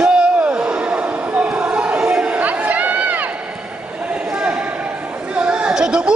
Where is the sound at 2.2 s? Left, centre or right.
Right.